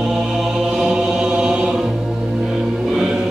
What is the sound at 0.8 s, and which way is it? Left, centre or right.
Chant, centre.